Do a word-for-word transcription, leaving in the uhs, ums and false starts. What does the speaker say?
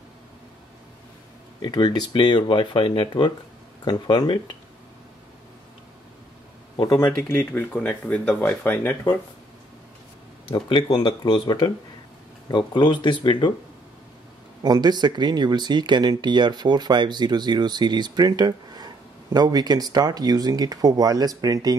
It will display your Wi-Fi network. Confirm it. Automatically it will connect with the Wi-Fi network. Now click on the close button. Now close this window. On this screen you will see Canon T R four five zero zero series printer. Now we can start using it for wireless printing.